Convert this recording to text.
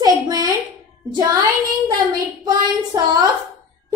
Segment joining the midpoints of